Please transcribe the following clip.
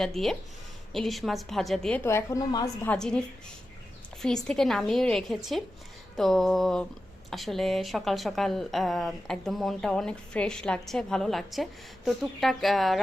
দিয়ে, ইলিশ মাছ ভাজা দিয়ে। তো এখনও মাছ ভাজিনি, ফ্রিজ থেকে নামিয়ে রেখেছি। তো আসলে সকাল সকাল একদম মনটা অনেক ফ্রেশ লাগছে, ভালো লাগছে। তো টুকটাক।